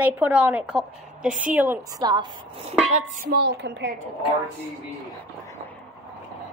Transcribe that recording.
They put on it called the sealant stuff. That's small compared to the rest. RTV.